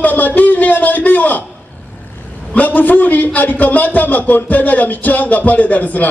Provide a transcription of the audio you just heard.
Madini yanaibiwa. Magufuli alikamata makontena ya michanga pale Dar es Salaam.